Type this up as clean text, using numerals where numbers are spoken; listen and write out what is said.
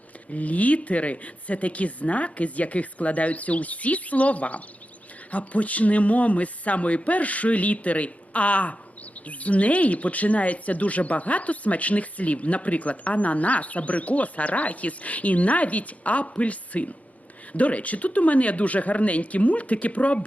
Літери – це такі знаки, з яких складаються усі слова. А почнемо ми з самої першої літери А. З неї починається дуже багато смачних слів, наприклад, ананас, абрикос, арахіс і навіть апельсин. До речі, тут у мене є дуже гарненькі мультики про